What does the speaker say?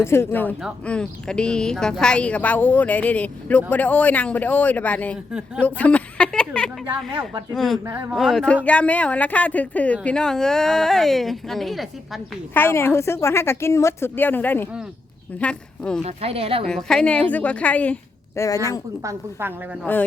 ถึกหนึ่ง เนาะ ก็ดีก็ไข่ก็เบาได้เด้นี่ลูกบ่ได้โอ้ยนั่งบ่ได้โอ้ยละบาดนี้ลูกสมัย ถือน้ำยาแมวบัดสิถึกนะไอ้หมอน เออถึกยาแมวราคาถึกๆพี่น้องเอ้ย ก็ดีแหละ10,000 กีบ ไข่เนี่ยรู้สึกว่าฮักก็กินหมดสุดเดียวหนึงได้นี่ อืม มันฮัก ไข่แดงแล้ว ไข่แน่รู้สึกว่าไข่แต่ว่ายัง ปึงปังปึงปังเลยมัน เออ